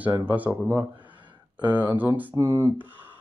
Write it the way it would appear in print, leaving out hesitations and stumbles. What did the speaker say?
Sein, was auch immer. Ansonsten.